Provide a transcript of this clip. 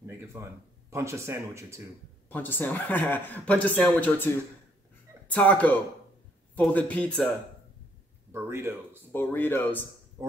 Make it fun. Punch a sandwich or two. Punch a sandwich. Punch a sandwich or two. Taco. Folded pizza. Burritos. Burritos.